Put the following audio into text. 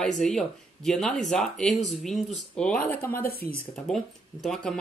Aí, ó, de analisar erros vindos lá da camada física, tá bom? Então a camada